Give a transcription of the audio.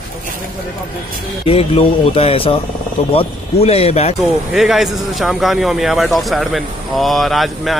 ये ग्लो होता है ऐसा, तो बहुत कूल है ये बैग। तो hey guys, this is Sham Khan, your Miya Bhai Talks admin, और आज मैं।